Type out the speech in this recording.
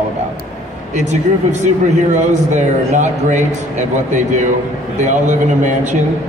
About. It's a group of superheroes. They're not great at what they do. They all live in a mansion.